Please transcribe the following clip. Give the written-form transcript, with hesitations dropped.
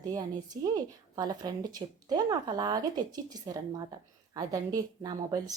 అనేసి వాళ్ళ ఫ్రెండ్ చెప్తే నాకు అలాగే తెచ్చి ఇచ్చేసారనమాట. అదండి నా మొబైల్.